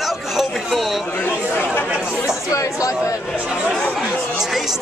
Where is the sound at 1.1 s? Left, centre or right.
Left.